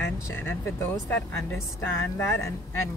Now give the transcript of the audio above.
And for those that understand that and